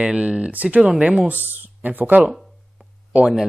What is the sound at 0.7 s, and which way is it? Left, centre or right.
Speech, centre.